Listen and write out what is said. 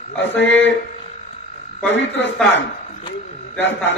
असं हे पवित्र स्थान, त्या स्थानात.